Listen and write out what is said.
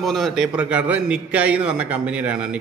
പോകുന്ന tape recorder Nikai എന്ന് പറഞ്ഞ കമ്പനിയുടെയാണ്.